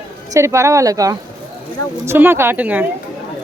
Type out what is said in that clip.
சரி, பரவாயில்லக்கா, சும்மா காட்டுங்க.